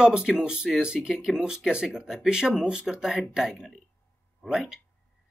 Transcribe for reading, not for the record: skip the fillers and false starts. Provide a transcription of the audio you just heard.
आप उसकी मूव्स सीखें कि मूव्स कैसे करता है। बिशप मूव्स करता है डायगनली, राइट।